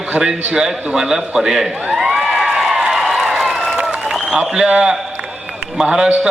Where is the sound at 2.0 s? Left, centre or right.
Centre.